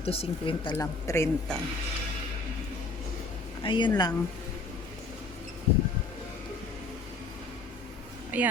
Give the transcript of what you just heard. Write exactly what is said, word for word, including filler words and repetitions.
Ito fifty lang, thirty. Ayun lang. Ayan.